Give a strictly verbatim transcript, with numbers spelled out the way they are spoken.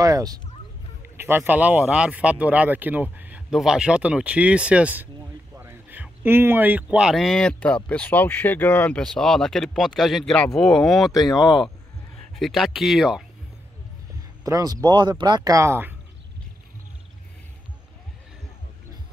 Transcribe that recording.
A gente vai falar o horário, Fábio Dourado aqui no do Varjota Notícias. uma e quarenta. Pessoal chegando, pessoal, naquele ponto que a gente gravou ontem, ó. Fica aqui, ó. Transborda pra cá.